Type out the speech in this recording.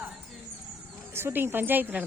Shooting panchayat.